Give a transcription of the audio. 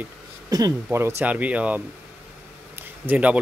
পরে হচ্ছে আরবি জেন।